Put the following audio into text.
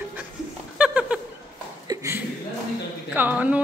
காணும்.